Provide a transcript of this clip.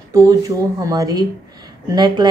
तो जो हमारी नेक।